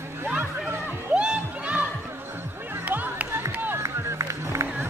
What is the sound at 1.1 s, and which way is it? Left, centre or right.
Music, centre.